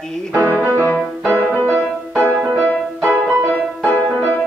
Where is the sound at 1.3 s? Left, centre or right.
Right.